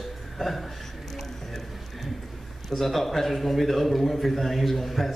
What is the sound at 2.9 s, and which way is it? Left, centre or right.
A man's voice, centre.